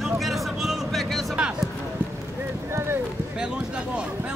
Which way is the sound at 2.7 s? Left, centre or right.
Right.